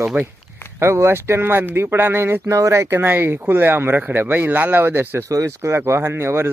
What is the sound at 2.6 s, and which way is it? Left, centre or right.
Speech, right.